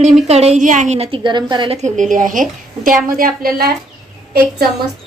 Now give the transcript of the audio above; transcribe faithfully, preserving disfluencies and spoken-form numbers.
मी कढई जी आहे ना ती गरम करायला ठेवलेली आहे. त्यामध्ये आपल्याला एक चम्मच.